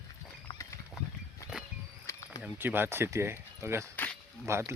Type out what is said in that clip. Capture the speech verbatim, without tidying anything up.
ही आमची भात शेती आहे बघा. भात.